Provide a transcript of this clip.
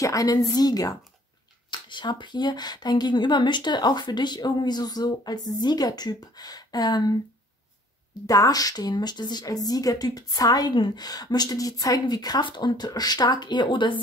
Hier einen Sieger. Ich habe hier, dein Gegenüber möchte auch für dich irgendwie so als Siegertyp dastehen, möchte sich als Siegertyp zeigen, möchte dir zeigen, wie kraft und stark er oder